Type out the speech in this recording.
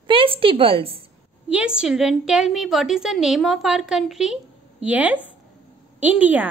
Festivals. Yes, children, tell me what is the name of our country? Yes, India.